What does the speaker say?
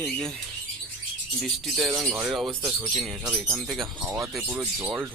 এই যে বৃষ্টিতে এবং ঘরের অবস্থা শোচনীয়, সব এখান থেকে হাওয়াতে পুরো জল।